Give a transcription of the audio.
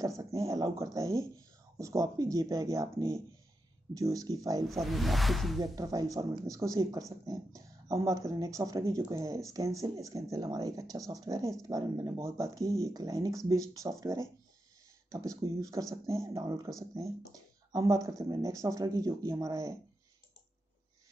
कर सकते हैं, अलाउ करता है ये। उसको आप जेपैग या अपने जो इसकी फाइल फॉर्मेट में, आप किसी भी vector file format में इसको सेव कर सकते हैं। अब हम बात करें नेक्स्ट सॉफ्टवेयर की, जो कि है स्कैनसिल। स्कैनसिल हमारा एक अच्छा सॉफ्टवेयर है, इसके बारे में मैंने बहुत बात की है। ये एक Linux based software है, तो आप इसको यूज़ कर सकते हैं, डाउनलोड कर सकते हैं। हम बात करते हैं अपने नेक्स्ट सॉफ्टवेयर की, जो कि हमारा है।